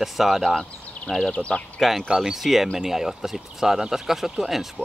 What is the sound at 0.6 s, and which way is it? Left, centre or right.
Speech, centre.